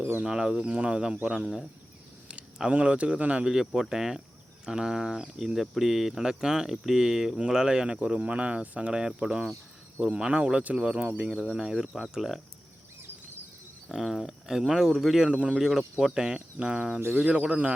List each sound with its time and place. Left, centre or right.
0.2 s speech: centre
2.6 s speech: right
3.4 s speech: centre
8.9 s speech: centre
13.9 s speech: centre
15.3 s speech: centre
15.5 s speech: centre; by 17.7 s right